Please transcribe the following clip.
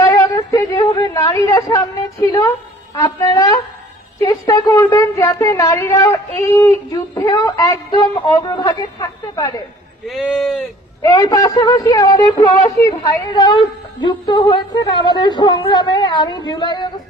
আগস্টে যেভাবে নারীরা সামনে ছিল, আপনারা চেষ্টা করবেন যাতে নারীরাও এই যুদ্ধেও একদম অগ্রভাগে থাকতে পারে। এর পাশাপাশি আমাদের প্রবাসী ভাইয়েরাও যুক্ত হয়েছেন আমাদের সংগ্রামে। আমি জুলাই আগস্ট।